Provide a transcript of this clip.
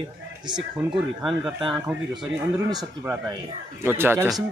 जिससे खून को रिफाइन करता है, आंखों की रोशनी, अंदरूनी शक्ति बढ़ाता है। अच्छा। कैल्शियम।